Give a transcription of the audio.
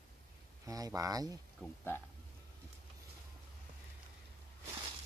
Hai bãi. Cũng tạm.